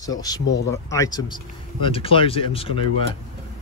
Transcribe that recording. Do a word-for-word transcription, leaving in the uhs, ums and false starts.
Sort of smaller items. And then to close it, I'm just going to uh,